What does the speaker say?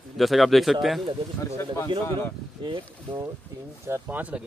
जैसा कि आप देख सकते हैं। 1, 2, 3, 4, 5 लगे।